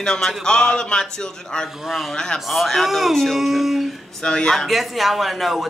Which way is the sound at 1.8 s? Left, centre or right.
Centre.